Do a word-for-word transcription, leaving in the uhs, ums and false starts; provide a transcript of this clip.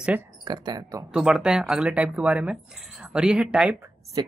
करते हैं। तो तो बढ़ते हैं अगले टाइप के बारे में, और ये है टाइप सिक्स।